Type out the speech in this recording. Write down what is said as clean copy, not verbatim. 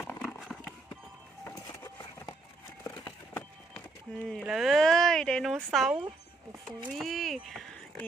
นี่เลยไดโนเสาร์โอ้โห